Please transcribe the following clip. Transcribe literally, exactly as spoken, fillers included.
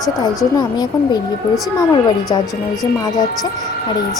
তাই জন্য আমি এখন বেরিয়ে পড়েছি মামার বাড়ি যাওয়ার জন্য। ওই যে মা যাচ্ছে আর এই।